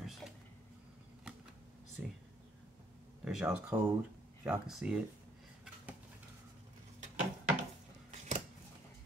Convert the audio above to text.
See, there's y'all's code, if y'all can see it.